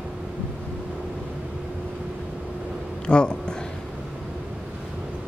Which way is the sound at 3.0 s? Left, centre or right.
Centre.